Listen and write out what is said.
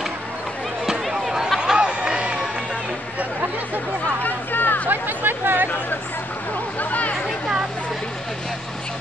Pojď, pojď, pojď, pojď.